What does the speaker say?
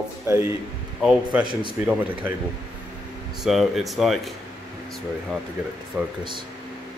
A old-fashioned speedometer cable. So it's like, it's very hard to get it to focus.